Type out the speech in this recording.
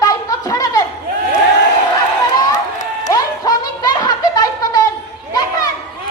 দায়িত্ব ছেড়ে দেন। আপনারা ওই শ্রমিকদের হাতে দায়িত্ব দেন। দেখেন।